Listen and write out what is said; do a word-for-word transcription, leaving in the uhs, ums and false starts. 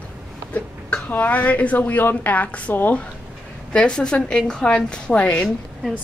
The car is a wheel and axle. This is an inclined plane. And